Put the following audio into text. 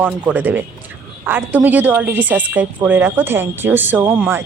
On করে দেবে। আর তুমি যদি অলরেডি সাবস্ক্রাইব করে রাখো, thank you so much.